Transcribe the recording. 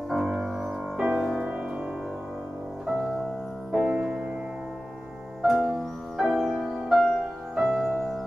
(no speech)